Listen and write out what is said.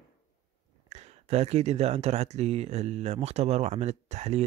فأكيد إذا أنت رحت للمختبر وعملت تحليل.